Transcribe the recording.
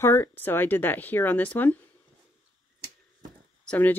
part. So I did that here on this one. So I'm going to